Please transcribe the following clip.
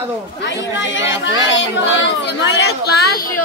Ahí no hay espacio. No hay espacio.